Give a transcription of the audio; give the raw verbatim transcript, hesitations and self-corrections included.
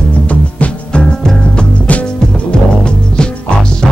The walls are